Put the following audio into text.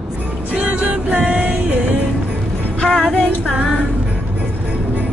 Children playing, having fun.